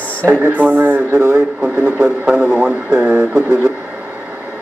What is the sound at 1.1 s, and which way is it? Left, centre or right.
Speech, right.